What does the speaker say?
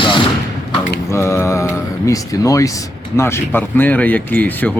В місті Нойс. Наші партнери, які сьогодні.